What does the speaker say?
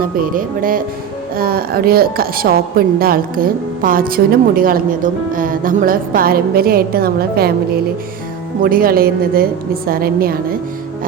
പേര്. ഇവിടെ ഒരു ഷോപ്പുണ്ട് ആൾക്ക്. പാച്ചുവിന് മുടി കളഞ്ഞതും നമ്മളെ പാരമ്പര്യമായിട്ട് നമ്മളെ ഫാമിലിയിൽ മുടി കളയുന്നത് നിസാർ തന്നെയാണ്.